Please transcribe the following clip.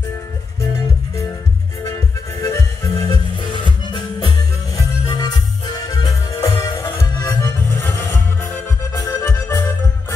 (no speech)